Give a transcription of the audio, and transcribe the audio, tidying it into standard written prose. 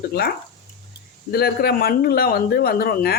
போட்டுக்கலாம். இதில் இருக்கிற மண்ணுலாம் வந்துடுங்க.